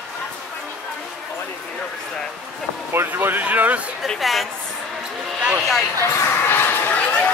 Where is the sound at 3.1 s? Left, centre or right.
Right.